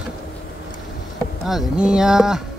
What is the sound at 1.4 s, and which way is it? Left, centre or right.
Speech, centre.